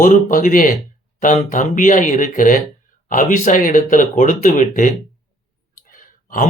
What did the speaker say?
ஒரு பகுதியை தன் தம்பியாய் இருக்கிற அபிசாய் இடத்துல கொடுத்து விட்டு.